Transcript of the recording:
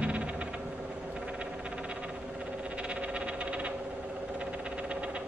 (no speech)